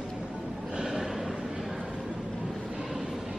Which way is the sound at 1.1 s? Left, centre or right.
Centre.